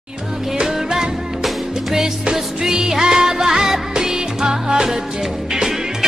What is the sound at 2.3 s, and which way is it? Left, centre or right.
Music, centre.